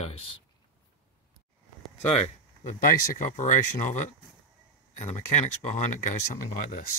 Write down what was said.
Goes. So the basic operation of it and the mechanics behind it goes something like this.